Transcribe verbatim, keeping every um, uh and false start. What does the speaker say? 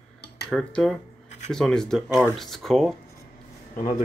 character. This one is the Ard Skull, another.